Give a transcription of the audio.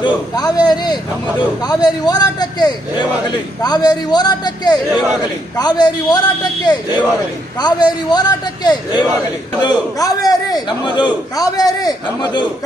ಕಾವೇರಿ ನಮ್ಮದು. ಕಾವೇರಿ ಹೋರಾಟಕ್ಕೆ ಜಯವಾಗಲಿ. ಕಾವೇರಿ ಹೋರಾಟಕ್ಕೆ ಜಯವಾಗಲಿ. ಕಾವೇರಿ ಹೋರಾಟಕ್ಕೆ ಜಯವಾಗಲಿ. ಕಾವೇರಿ ಹೋರಾಟಕ್ಕೆ ಜಯವಾಗಲಿ. ಕಾವೇರಿ ನಮ್ಮದು. ಕಾವೇರಿ ನಮ್ಮದು.